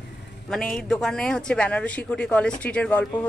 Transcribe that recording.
মানে এই দোকানে হচ্ছে বেনারসি কুটি কলেজ স্ট্রিটের গল্প।